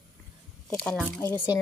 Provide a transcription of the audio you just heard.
Teka lang, ayusin.